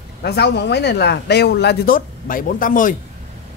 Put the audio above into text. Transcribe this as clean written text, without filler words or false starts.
Đằng sau mẫu máy này là Dell Latitude 7480.